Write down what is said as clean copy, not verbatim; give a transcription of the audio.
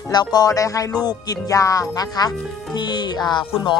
แล้วก็ได้ให้ลูกกินยานะคะ ที่คุณหมอ